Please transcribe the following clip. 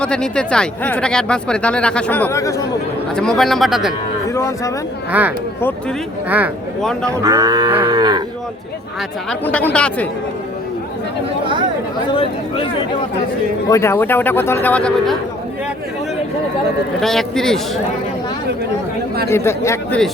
কথা নিতে চাই কিছু টাকা অ্যাডভান্স করে, তাহলে রাখা সম্ভব? রাখা সম্ভব। আচ্ছা, মোবাইল নাম্বারটা দেন। 017 43 144 013। আচ্ছা, আর কোনটা কোনটা আছে? ওইটা ওইটা ওইটা কত হলে দেওয়া যাবে? এটা 31, এটা 31।